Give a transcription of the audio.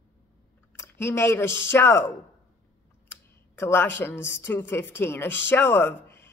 He made a show, Colossians 2:15, a show of